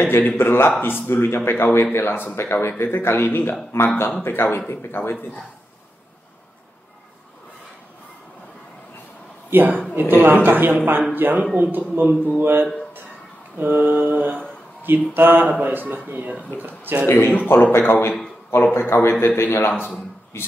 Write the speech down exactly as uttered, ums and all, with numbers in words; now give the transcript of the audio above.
Jadi berlapis, dulunya P K W T langsung P K W T T, kali ini nggak, magang P K W T, P K W T T. Ya, itu langkah yang panjang untuk membuat eh, kita apa istilahnya ya bekerja. Ya, iya, kalau P K W kalau P K W T T-nya langsung bisa.